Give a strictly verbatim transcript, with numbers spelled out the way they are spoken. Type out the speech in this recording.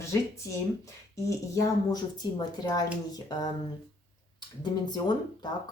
Житті. І я можу в цій матеріальній ем, Dimension, так,